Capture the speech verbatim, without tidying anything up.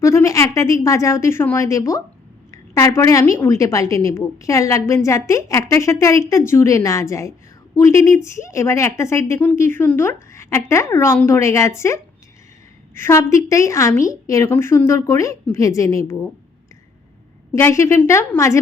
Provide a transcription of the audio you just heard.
প্রথমে একটা দিক ভাজা হতে সময় দেব, তারপরে আমি উল্টে পাল্টে নেব। খেয়াল রাখবেন যাতে একটার সাথে আরেকটা জুড়ে না যায়। উল্টে নিচ্ছি। এবারে একটা সাইড দেখুন কি সুন্দর একটা রং ধরে গেছে। সব দিকটাই আমি এরকম সুন্দর করে ভেজে নেব। গ্যাসের ফ্লেমটা মাঝে।